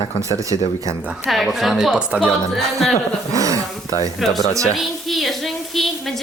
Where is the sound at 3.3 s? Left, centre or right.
Right.